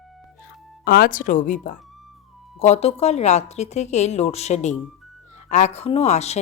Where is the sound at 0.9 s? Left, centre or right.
Left.